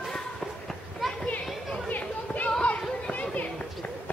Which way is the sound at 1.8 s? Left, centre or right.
Left.